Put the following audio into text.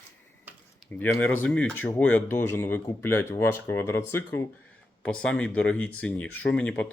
Я не розумію, чого я должен викупляти ваш квадроцикл по самій дорогій ціні. Що мені потім?